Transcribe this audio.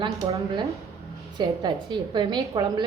எல்லாம் குழம்புல சேர்த்தாச்சு. எப்போயுமே குழம்புல.